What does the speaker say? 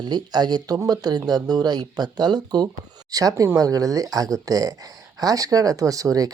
ಹಾಗೆ 90ರಿಂದ 124 ಶಾಪಿಂಗ್ ಮಾಲ್ಗಳಲ್ಲಿ ಆಗುತ್ತೆ. ಆಶ್ಗಾರ್ಡ್ ಅಥವಾ ಸೂರ್ಯ.